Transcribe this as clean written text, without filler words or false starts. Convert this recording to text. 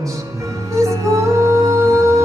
Is